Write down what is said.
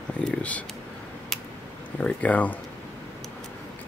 I use, there we go.